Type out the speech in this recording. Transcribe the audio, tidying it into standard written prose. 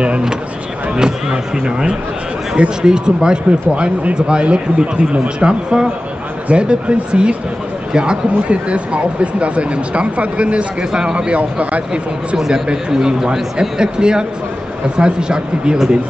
Der nächsten Maschine ein. Jetzt stehe ich zum Beispiel vor einem unserer elektrobetriebenen Stampfer. Selbe Prinzip. Der Akku muss jetzt erstmal auch wissen, dass er in dem Stampfer drin ist. Gestern habe ich auch bereits die Funktion der Battery One App erklärt. Das heißt, ich aktiviere den